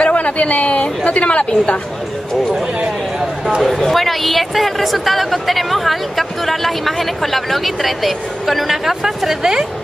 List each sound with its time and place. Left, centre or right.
0.0 s speech: left
3.6 s speech: centre